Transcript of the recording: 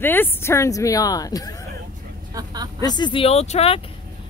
This turns me on. This is the old truck?